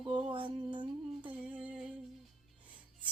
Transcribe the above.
왔는데.